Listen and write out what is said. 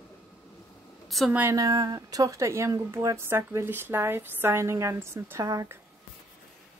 Zu meiner Tochter ihrem Geburtstag will ich live sein den ganzen Tag.